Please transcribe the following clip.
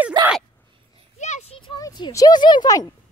Is not. Yeah, she told me to. She was doing fine.